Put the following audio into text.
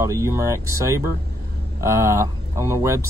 Called a Umarex Sabre. On their website.